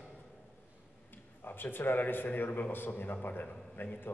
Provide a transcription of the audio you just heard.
A předseda Rady seniorů byl osobně napaden. Není to.